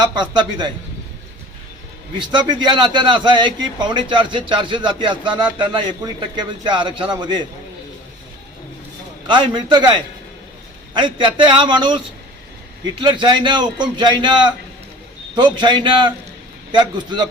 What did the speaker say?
प्रस्थापित आहे. विस्थापित या नात्यानं असं आहे की 375 400 जाती असताना त्यांना 19 टक्क्यांच्या आरक्षणामध्ये काय मिळतं काय? आणि त्यातही हा माणूस हिटलरशाहीनं, हुकुमशाहीनं, ठोकशाहीनं त्यात घुसण्याचा.